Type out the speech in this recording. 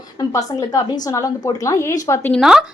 நம்ம பசங்களுக்கு அப்படின்னு சொன்னாலும் வந்து போட்டுக்கலாம். ஏஜ் பார்த்தீங்கன்னா.